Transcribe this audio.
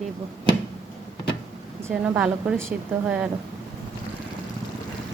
দিব, যেন ভালো করে সিদ্ধ হয় আরও।